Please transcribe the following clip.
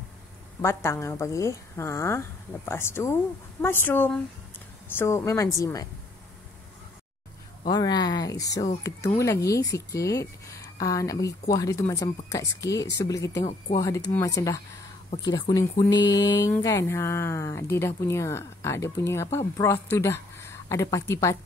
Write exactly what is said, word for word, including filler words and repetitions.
Batang lah panggil. Ha, lepas tu mushroom. So memang jimat. Alright, so kita tunggu lagi sikit. Uh, nak bagi kuah dia tu macam pekat sikit. So bila kita tengok kuah dia tu macam dah okey, dah kuning-kuning kan. Ha, dia dah punya uh, dia punya apa, broth tu dah ada pati-pati.